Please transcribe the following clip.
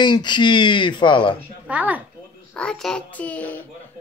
Gente, fala. Fala. Oi, gente.